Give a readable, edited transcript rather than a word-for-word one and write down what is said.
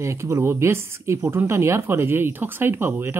কি বলবো বেস এই প্রোটনটা নেওয়ার ফলে যে ইথক্সাইড পাবো, এটা।